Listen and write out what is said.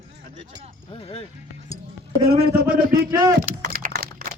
ఘనమైన చప్పట్లు, big clap.